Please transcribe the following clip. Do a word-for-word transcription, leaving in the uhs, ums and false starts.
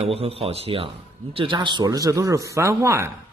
我很好奇啊，你这咋说的这都是反话呀？